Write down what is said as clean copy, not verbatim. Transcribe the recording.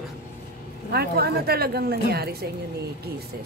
Marco, ano talagang nangyari sa inyo ni Kisses?